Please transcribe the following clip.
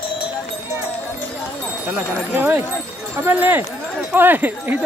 चलो चलो। ओए अबे ले ओए।